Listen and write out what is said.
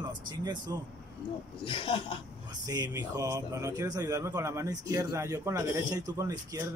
Chingue su. No, pues. Pues sí, mijo, no, no quieres ayudarme con la mano izquierda, yo con la derecha y tú con la izquierda.